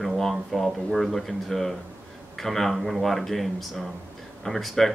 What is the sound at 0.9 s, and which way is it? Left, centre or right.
Speech, centre.